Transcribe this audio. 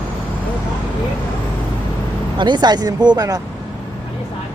อันนี้สายสีชมพูไปเนาะ อันนี้สาย